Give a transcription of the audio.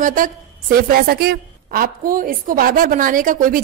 तक सेफ रह सके। आपको इसको बार बार बनाने का कोई भी